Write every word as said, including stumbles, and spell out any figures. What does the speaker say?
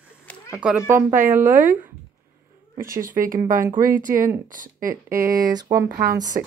I've got a Bombay Aloo, which is vegan by ingredient. It is one pound.